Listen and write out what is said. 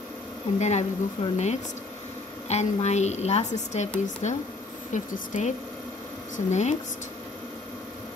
And then I will go for next, and my last step is the fifth step. So next.